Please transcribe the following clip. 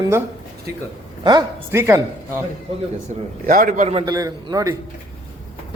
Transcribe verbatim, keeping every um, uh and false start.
ನಿಮ್ಮದು? ಸ್ಟಿಕ್ಕರ್. ಹಾಂ, ಸ್ಟೀಕನ್. ಹೆಸರು. ಯಾವ ಡಿಪಾರ್ಟ್ಮೆಂಟಲ್ಲಿ ನೋಡಿ.